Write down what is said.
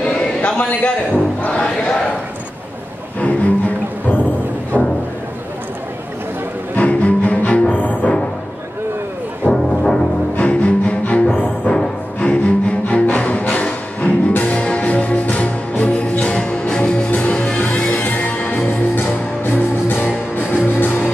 Taman Negara.